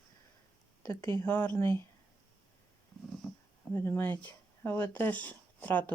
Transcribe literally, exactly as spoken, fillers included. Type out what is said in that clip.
Такий гарний ведмедь, але теж втратив.